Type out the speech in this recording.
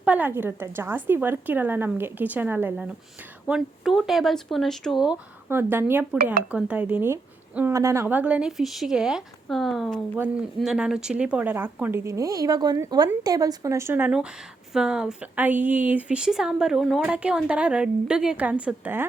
ಆಗಿರುತ್ತೆ, ಜಾಸ್ತಿ ವರ್ಕ್ ಇರಲ್ಲ ನಮಗೆ ಕಿಚನಲ್ಲೆಲ್ಲನೂ. ಒಂದು 2 ಟೇಬಲ್ ಸ್ಪೂನಷ್ಟು ಧನಿಯಾ ಪುಡಿ ಹಾಕ್ಕೊತಾ ಇದ್ದೀನಿ. ನಾನು ಆವಾಗಲೇ ಫಿಶ್ಶಿಗೆ ನಾನು ಚಿಲ್ಲಿ ಪೌಡರ್ ಹಾಕ್ಕೊಂಡಿದ್ದೀನಿ. ಇವಾಗ ಒಂದು ಟೇಬಲ್ ಸ್ಪೂನಷ್ಟು ನಾನು ಈ ಫಿಶ್ ಸಾಂಬಾರು ನೋಡೋಕ್ಕೆ ಒಂಥರ ರೆಡ್ಗೆ ಕಾಣಿಸುತ್ತೆ.